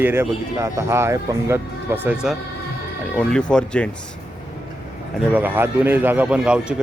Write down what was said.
Area बघितला, आता हा आहे पंगत बसायचा आणि only for gents. आणि बघा, हा दोन्ही जागा पण गावची.